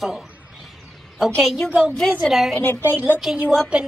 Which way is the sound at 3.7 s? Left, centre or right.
Centre.